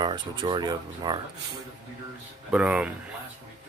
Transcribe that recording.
Majority of them are. But.